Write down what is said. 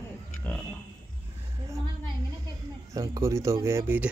अंकुरित हो गया बीज।